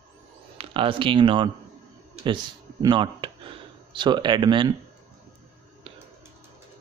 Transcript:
Asking not, it's not. So admin.